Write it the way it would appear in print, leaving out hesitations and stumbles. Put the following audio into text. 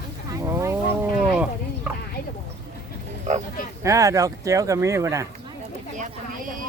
โอ้ ดอกเจียวก็มีบ่นะ ดอกเจียวก็มี